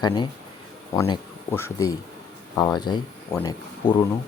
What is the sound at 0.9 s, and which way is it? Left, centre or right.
Speech, centre.